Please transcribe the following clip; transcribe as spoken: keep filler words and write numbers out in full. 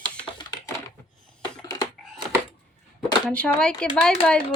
এখন সবাইকে bye bye.